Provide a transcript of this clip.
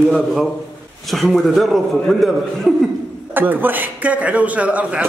يلا بغاو شو حموده دار repos من دابا. أكبر حكاك على وجه الأرض.